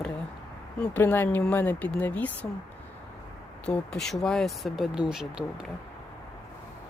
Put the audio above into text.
Ну, принаймні в мене під навісом, то почуває себе дуже добре.